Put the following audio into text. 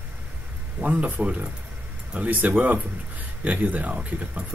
Wonderful. At least they were. Yeah, here they are. Okay, got my